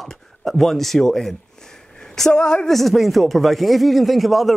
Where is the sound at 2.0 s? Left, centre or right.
Centre.